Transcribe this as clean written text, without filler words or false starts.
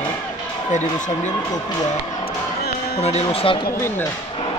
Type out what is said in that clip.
Fer delo sal, delo prop pour bwar. Pou annan delo sal ki pou vin nef.